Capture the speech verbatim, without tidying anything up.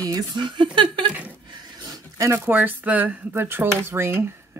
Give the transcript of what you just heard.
And of course the, the Trolls ring.